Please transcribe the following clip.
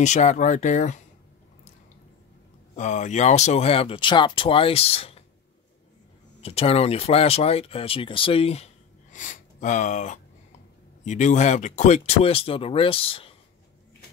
Shot right there. You also have the chop twice to turn on your flashlight, as you can see. You do have the quick twist of the wrist.